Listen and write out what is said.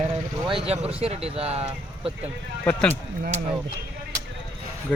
वैजापूर शिर्डीचा पतंग. पतंग. हो.